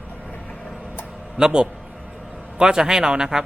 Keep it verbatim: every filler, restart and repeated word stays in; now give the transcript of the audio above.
ระบบ ก็จะให้เรานะครับ